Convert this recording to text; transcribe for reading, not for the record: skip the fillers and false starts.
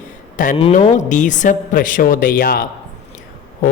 தன்னோ தீச பிரசோதயா.